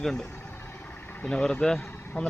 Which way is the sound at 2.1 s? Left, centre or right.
Left.